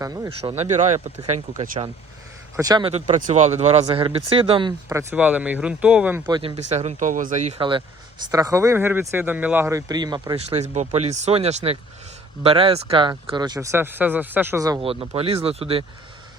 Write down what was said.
Ну і що, набирає потихеньку качан. Хоча ми тут працювали два рази гербіцидом, працювали ми і ґрунтовим, потім після ґрунтового заїхали страховим гербіцидом, Мілагро і Пріма пройшлись, бо поліз соняшник, березка, коротше, все, все, все, що завгодно. Полізло туди.